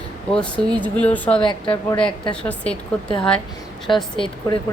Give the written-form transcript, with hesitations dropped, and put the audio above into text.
ও সুইচগুলো সব একটার পরে একটা সব সেট করতে হয়, সব সেট করে করে।